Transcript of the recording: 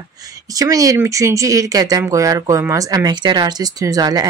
2023-cü il qədəm qoyar qoymaz əməkdar artist Tünzalə.